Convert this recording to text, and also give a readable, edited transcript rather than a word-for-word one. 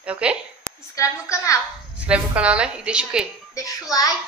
É o quê? Inscreve no canal. Inscreve no canal, né? E deixa o quê? Deixa o like.